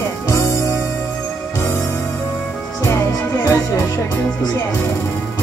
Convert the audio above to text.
谢谢，感谢帅哥。谢谢。